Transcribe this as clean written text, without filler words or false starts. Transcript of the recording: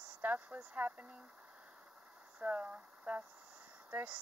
Stuff was happening. So there's.